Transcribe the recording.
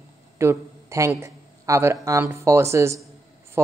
to thank our armed forces.